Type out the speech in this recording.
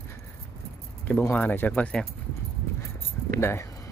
Cái bông hoa này cho các bác xem. Đây.